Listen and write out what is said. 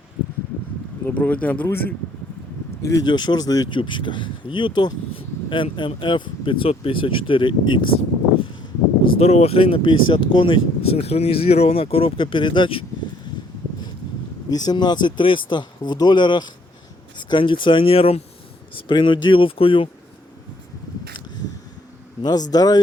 Доброго дня, друзі. Відео шорс для ютубчика. Юто NMF 554X. Здорова хрень на 50 коней, синхронізована коробка передач. 18 300 в доларах, з кондиціонером, з принуділовкою. На здоров'я.